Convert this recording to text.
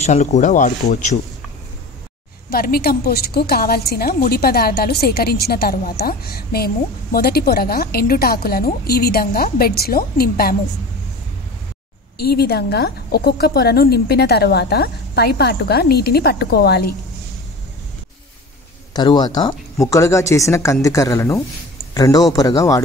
కూడా వాడుకోవచ్చు. వర్మి కంపోస్ట్కు కావాల్సిన ముడి పదార్థాలు సేకరించిన తరువాత మేము మొదటి పొరగా ఎండుటాకులను ఈ విధంగా బెడ్స్లో నింపాము. ఈ విధంగా ఒక్కొక్క పొరను నింపిన తర్వాత పైపాటుగా నీటిని పట్టుకోవాలి. తరువాత ముక్కలుగా చేసిన కందికర్రలను రెండవ పొరగా.